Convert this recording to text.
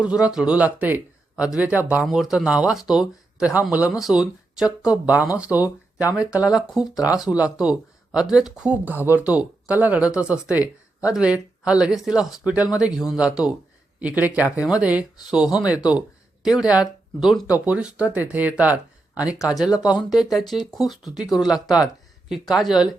जोरात रडू लागते. अद्वैत त्या बामवरचं नाव असतो तर हा मलम नसून चक्क बाम असतो. त्यामुळे कलाला खूप त्रास होऊ लागतो. अद्वैत खूप घाबरतो. कला रडतच असते. अद्वैत हा लगेच तिला हॉस्पिटलमध्ये घेऊन जातो. इकडे कॅफेमध्ये सोहम येतो. तेवढ्यात दोन टपोरीसुद्धा तेथे येतात आणि काजलला पाहून ते त्याची खूप स्तुती करू लागतात की काजल.